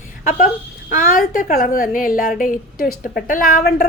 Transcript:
അപ്പം ആദ്യത്തെ കളർ തന്നെ എല്ലാവരുടെയും ഏറ്റവും ഇഷ്ടപ്പെട്ട ലാവൻഡർ.